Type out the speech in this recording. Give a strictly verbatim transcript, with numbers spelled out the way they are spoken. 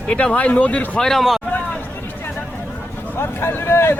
এটা ভাই নদীর খয়রা মাছ।